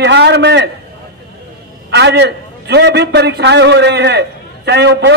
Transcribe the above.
बिहार में आज जो भी परीक्षाएं हो रही है, चाहे वो।